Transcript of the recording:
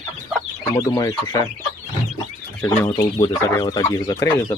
Тому думаю, що ще з нього толк буде. Зараз я отак їх закрию.